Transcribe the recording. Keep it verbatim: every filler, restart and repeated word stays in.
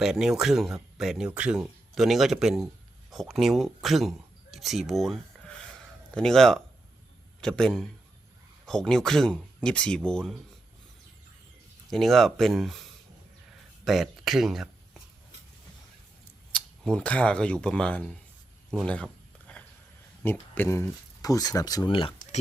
แปด นิ้วครึ่งครับ แปด นิ้วครึ่ง ตัวนี้ก็จะเป็น หก นิ้วครึ่ง ยี่สิบสี่ โวลต์ ตัวนี้ก็ จะเป็น หก นิ้วครึ่ง ยี่สิบสี่ โวลต์ ตัวนี้ก็เป็น แปด ครึ่งครับ มูลค่าก็อยู่ประมาณ นู่นนะครับ นี่เป็นผู้สนับสนุนหลักที่